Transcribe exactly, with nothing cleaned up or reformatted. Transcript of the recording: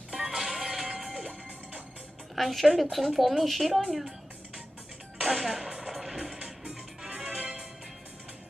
아니, 셸리 궁 범위 실화냐. 맞아.